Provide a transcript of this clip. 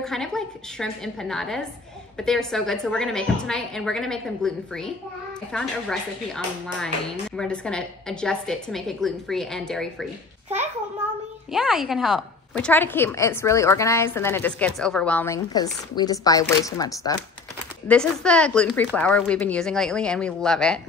Kind of like shrimp empanadas, but they are so good. So we're going to make them tonight, and we're going to make them gluten-free. I found a recipe online. We're just going to adjust it to make it gluten-free and dairy-free. Can I help, Mommy? Yeah, you can help. We try to keep it's really organized, and then it just gets overwhelming because we just buy way too much stuff. This is the gluten-free flour we've been using lately, and we love it.